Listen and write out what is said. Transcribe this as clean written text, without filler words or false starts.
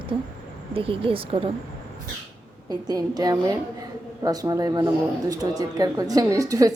তো দেখি গেস করো। এই তিনটে আমের রসমালাই বানাবো। দুষ্টু চিৎকার করছে, মিষ্টি।